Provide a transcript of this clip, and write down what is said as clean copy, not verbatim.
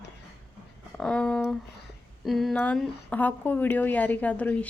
ನಾನು ಹಾಕೋ ವಿಡಿಯೋ ಯಾರಿಗಾದರೂ ಇಷ್ಟ.